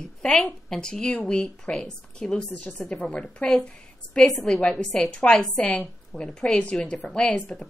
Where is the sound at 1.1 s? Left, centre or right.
Left.